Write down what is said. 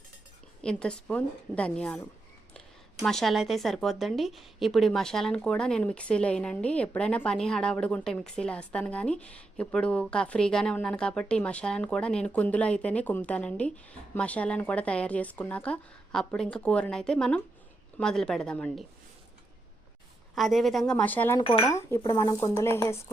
ఇంత స్పూన్ ధనియాలు. మసాలా అయితే సరిపోద్దండి. ఇప్పుడు ఈ మసాలాను కూడా నేను మిక్సీలో వేయనండి. ఎప్పుడైనా పని హడావుడిగా ఉంటే మిక్సీలో వేస్తాను, కానీ ఇప్పుడు ఫ్రీగానే ఉన్నాను కాబట్టి ఈ మసాలాను కూడా నేను కుందులో అయితేనే కుమ్ముతానండి. మసాలాను కూడా తయారు చేసుకున్నాక అప్పుడు ఇంకా కూరనైతే మనం మొదలు పెడదామండి. అదేవిధంగా మసాలాను కూడా ఇప్పుడు మనం కుందులో వేసేసుకుని.